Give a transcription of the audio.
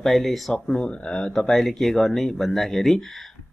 तपाईँले के गर्ने भन्दाखेरि।